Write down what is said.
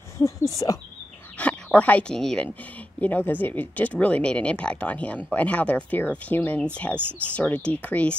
So, or hiking even, you know, because it just really made an impact on him, and how their fear of humans has sort of decreased.